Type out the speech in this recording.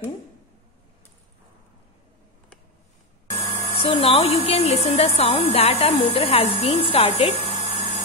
So now you can listen the sound that our motor has been started.